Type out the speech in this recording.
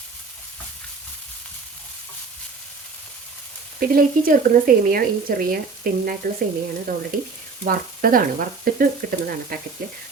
ഇതിലേക്ക് ചേർക്കുന്ന സേമിയ ഈ ചെറിയ തിന്നായിട്ടുള്ള സേമിയയാണ്. ഇത് ഓൾറെഡി വറുത്തതാണ്, വറുത്തിട്ട് കിട്ടുന്നതാണ് പാക്കറ്റിൽ.